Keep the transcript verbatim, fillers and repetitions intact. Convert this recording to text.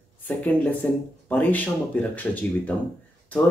Second lesson, Pareshamapi Raksha Jeevitam. Third.